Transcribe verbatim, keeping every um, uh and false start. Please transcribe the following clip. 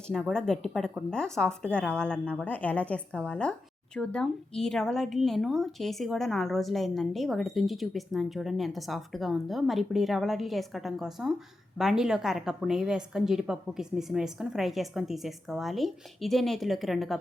కూడా గట్టి పడకుండా సాఫ్ట్గా రావాలన్నా కూడా ఎలా చేసుకోవాలో చూద్దాం. ఈ రవ్వ లడ్లు నేను చేసి కూడా నాలుగు రోజులు అయిందండి. ఒకటి తుంచి చూపిస్తున్నాను చూడండి ఎంత సాఫ్ట్గా ఉందో. మరి ఇప్పుడు ఈ రవ్వ లడ్లు చేసుకోవటం కోసం బాండీలోకి అరకప్పు నెయ్యి వేసుకొని జీడిపప్పు కిస్మిస్ని వేసుకొని ఫ్రై చేసుకొని తీసేసుకోవాలి. ఇదే నేతిలోకి రెండు కప్పు.